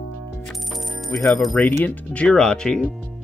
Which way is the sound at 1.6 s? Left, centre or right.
Left.